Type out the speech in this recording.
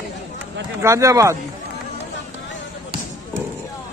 Ghaziabad.